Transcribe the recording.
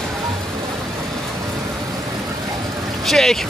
Shake!